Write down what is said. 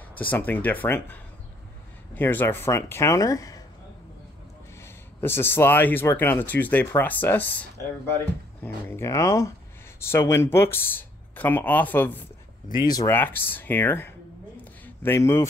to something different. Here's our front counter. This is Sly. He's working on the Tuesday process. Hey, everybody. There we go. So when books come off of these racks here, they move.